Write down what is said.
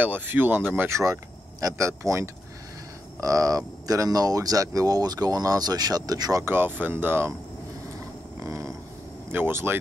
Of fuel under my truck at that point. Didn't know exactly what was going on, so I shut the truck off, and it was late.